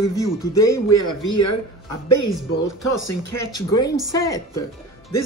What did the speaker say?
Review. Today we have here a baseball toss and catch game set. This